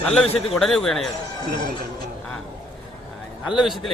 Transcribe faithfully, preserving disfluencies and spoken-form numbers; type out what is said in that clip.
நல்ல விஷயத்துக்கு உடனே இணையாது. ஆ. நல்ல விஷயத்தில்.